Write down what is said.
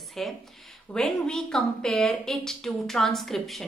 है। When we compare it to transcription.